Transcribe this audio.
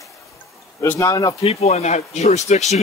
There's not enough people in that jurisdiction.